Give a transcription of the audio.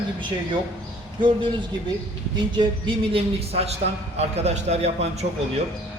Bir şey yok. Gördüğünüz gibi ince 1 milimlik saçtan arkadaşlar yapan çok oluyor.